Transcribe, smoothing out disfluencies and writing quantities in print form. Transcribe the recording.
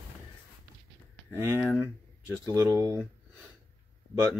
And just a little button.